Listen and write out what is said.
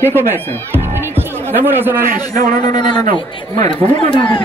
Quem começa? Na moral, Zona Leste. Não, não, não, não, não, não, não. Mano, vamos mandar uma.